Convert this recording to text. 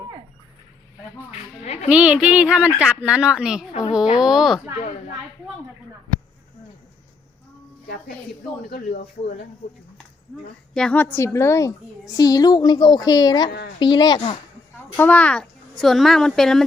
นี่ที่นี่ถ้ามันจับนะเนาะนี่ โอ้โห หลายพ่วงค่ะคุณอ่ะ จากแค่10 ลูกนี่ก็เหลือเฟือแล้วพูดถึง อย่าฮอด10เลยสี่ลูกนี่ก็โอเคแล้ว ปีแรกอ่ะ เพราะว่าส่วนมากมันเป็นแล้วมัน